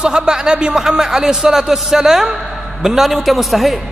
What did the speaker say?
Sahabat Nabi Muhammad alaihi salatu wassalam, benda ni bukan mustahil.